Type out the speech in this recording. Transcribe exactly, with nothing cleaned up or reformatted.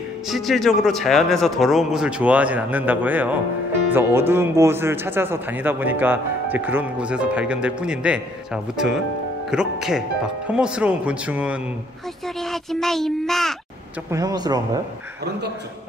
실질적으로 자연에서 더러운 곳을 좋아하진 않는다고 해요. 그래서 어두운 곳을 찾아서 다니다 보니까 이제 그런 곳에서 발견될 뿐인데, 자, 아무튼 그렇게 막 혐오스러운 곤충은 헛소리 하지 마, 임마. 조금 혐오스러운가요? 아름답죠.